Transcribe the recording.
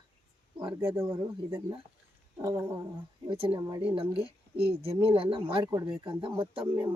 ವರ್ಗದವರು ಇದನ್ನು ಯೋಚನೆ ಮಾಡಿ ನಮಗೆ ಈ ಜಮೀನನ್ನು ಮಾಡಿಕೊಡ್ಬೇಕಂತ ಮತ್ತೊಮ್ಮೆ.